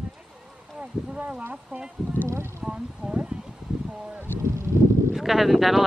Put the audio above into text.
All right, this is our last horse on course for the This guy hasn't done a lot.